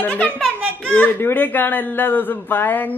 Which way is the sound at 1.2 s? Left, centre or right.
Left.